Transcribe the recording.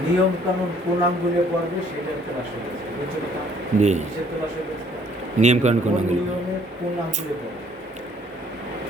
নিয়ম কানুন কোন আঙ্গুলে পড়বে সেটার ক্লাস হয়ে গেছে, বুঝছো কথা? জি। কিসের ক্লাস হয়ে গেছে? নিয়ম কানুন কোন আঙ্গুলে? নিয়মে কোন আঙ্গুলে পড়বে?